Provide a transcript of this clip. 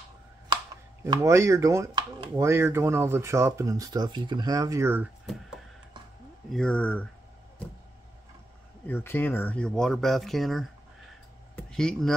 And while you're doing all the chopping and stuff, you can have your canner, your water bath canner, heating